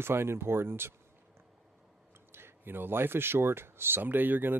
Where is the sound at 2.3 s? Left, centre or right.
Right.